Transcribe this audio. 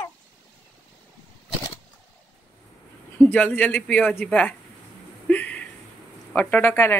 ଜଲ୍ଦି ଜଲ୍ଦି ପିଅ, ଯିବା। ଅଟୋ ଡକା।